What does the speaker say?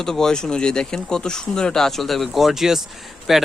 বয়স অনুযায়ী দেখেন কত সুন্দর একটা আঁচল থাকবে, গর্জিয়াস।